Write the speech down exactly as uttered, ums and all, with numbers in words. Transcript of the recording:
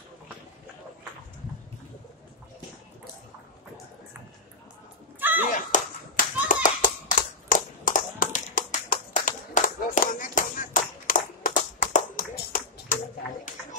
Iya. Yo, semangat, semangat.